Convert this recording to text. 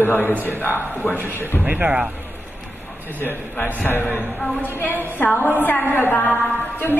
得到一个解答，不管是谁。没事啊。谢谢，来下一位。我这边想要问一下热巴，就。